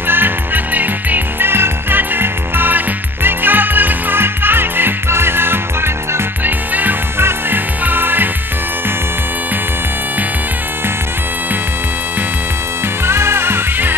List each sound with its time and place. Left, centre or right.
0.0 s music: right
1.5 s music: right
6.7 s music: right
7.2 s music: right
13.0 s music: right